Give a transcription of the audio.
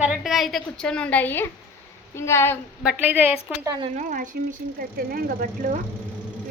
కరెక్ట్గా అయితే కూర్చొని ఉన్నాయి. ఇంకా బట్టలు అయితే వేసుకుంటాను వాషింగ్ మిషన్కి అయితేనే ఇంకా బట్టలు.